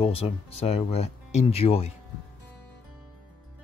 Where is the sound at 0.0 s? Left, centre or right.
Centre.